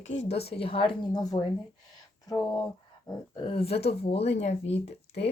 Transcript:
Якісь досить гарні новини про задоволення від тих.